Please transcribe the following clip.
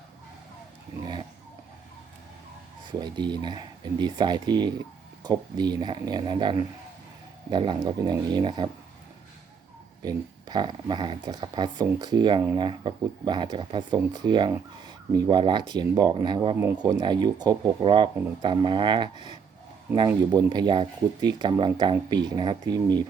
นะ สวยดีนะ เป็นดีไซน์ที่ครบดีนะฮะเนี่ยนะด้านหลังก็เป็นอย่างนี้นะครับ เป็นพระมหาจักรพรรดิทรงเครื่องนะพระพุทธมหาจักรพรรดิทรงเครื่อง มีวาระเขียนบอกนะว่ามงคลอายุครบ6รอบของหลวงตาม้า นั่งอยู่บนพญาครุฑที่กำลังกลางปีกนะครับ ที่มี